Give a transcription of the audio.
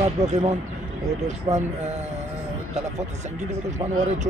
باقی ماند و دشمن تلفات سنگینی به دشمن وارد شد.